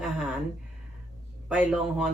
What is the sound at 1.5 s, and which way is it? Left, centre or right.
Speech, centre.